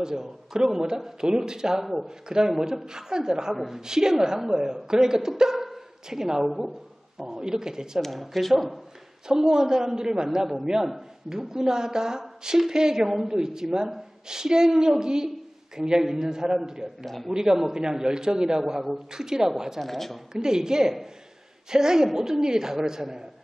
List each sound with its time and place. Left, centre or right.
0.0 s speech: centre
6.4 s a woman's voice: centre
7.3 s speech: right
8.0 s speech: centre
9.3 s a woman's voice: centre
17.0 s speech: centre
17.3 s speech: right
18.7 s a woman's voice: centre
19.1 s speech: centre
19.8 s speech: centre
20.3 s speech: right